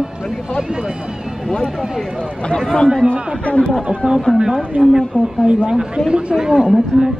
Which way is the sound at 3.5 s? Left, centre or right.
Left.